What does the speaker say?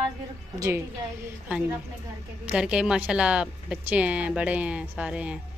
जी हाँ जी, घर के माशाल्लाह बच्चे हैं, बड़े हैं, सारे हैं।